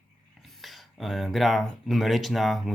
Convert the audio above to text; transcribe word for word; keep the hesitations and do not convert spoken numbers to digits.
E, Gra numeryczna.